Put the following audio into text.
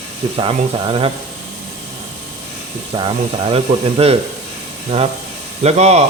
13 องศานะครับ 13 องศาแล้วกด enter นะครับ แล้วก็